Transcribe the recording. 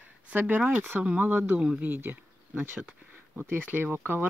Собираются в молодом виде. Значит, вот если его ковырять,